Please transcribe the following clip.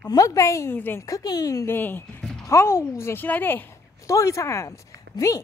Mukbangs and cooking and hoes and shit like that. Story times, vents.